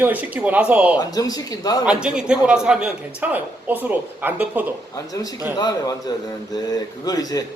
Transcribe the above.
시키고 나서 안정시킨 다음에 안정이 되고 나서 하면 괜찮아요. 옷으로 안 덮어도. 안정시킨 다음에 만져야 되는데 그걸 이제.